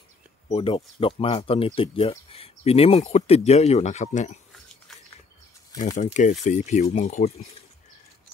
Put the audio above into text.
โอ้ดกดกมากต้นนี้ติดเยอะ ปีนี้มังคุดติดเยอะอยู่นะครับเนี่ย สังเกตสีผิวมังคุด